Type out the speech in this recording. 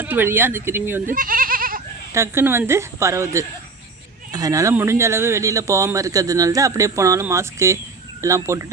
வழியாக அந்த கிருமி வந்து டக்குன்னு வந்து பரவுது. அதனால் முடிஞ்ச அளவு வெளியில் போகாமல் இருக்கிறதுனால தான். அப்படியே போனாலும் மாஸ்க்கு எல்லாம் போட்டுட்டு.